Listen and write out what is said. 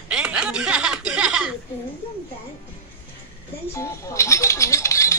不用烦，但是防不烦。